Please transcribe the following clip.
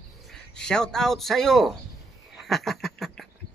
Shout out sa'yo!